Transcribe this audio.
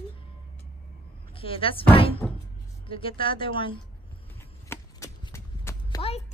Okay, that's fine. Go get the other one. Bye.